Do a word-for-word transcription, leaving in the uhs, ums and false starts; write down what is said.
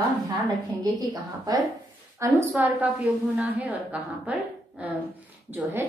ध्यान रखेंगे कि कहाँ पर अनुस्वार का प्रयोग होना है और कहाँ पर जो है।